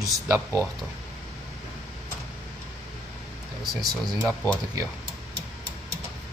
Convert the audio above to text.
Da porta, ó. É o sensorzinho da porta aqui, ó.